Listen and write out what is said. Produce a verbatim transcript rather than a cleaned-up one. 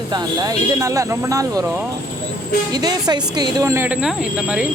தான் இல்லை, இது நல்லா ரொம்ப நாள் வரும். இதே சைஸ்க்கு இது ஒன்று எடுங்க, இந்த மாதிரி.